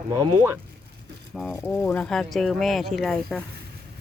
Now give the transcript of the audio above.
หมอมั่ว หมออู้นะคะ เจอแม่ทีไรก็